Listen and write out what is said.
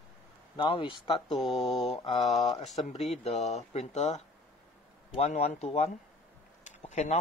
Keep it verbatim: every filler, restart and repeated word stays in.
Now we start to uh, assemble the printer one one two one. Okay, now.